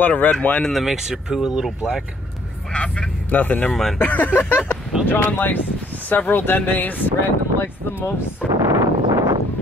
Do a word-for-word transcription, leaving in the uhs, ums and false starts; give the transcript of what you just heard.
A lot of red wine and that makes your poo a little black. What happened? Nothing, never mind. John likes several Dendes. Brandon likes the most.